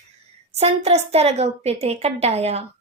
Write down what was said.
ಸಂತ್ರಸ್ತರ ಗೌಪ್ಯತೆ ಕಡ್ಡಾಯ.